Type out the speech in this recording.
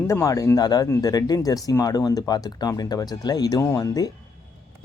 இந்த மாடு, அதாவது இந்த ரெட்டின் ஜெர்சி மாடும் வந்து பார்த்துக்கிட்டோம் அப்படின்ற பட்சத்தில் இதுவும் வந்து.